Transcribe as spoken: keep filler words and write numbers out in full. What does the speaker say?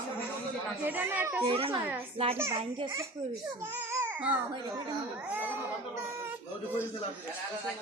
লাঠি ভাঙ্গে করেছে। হ্যাঁ।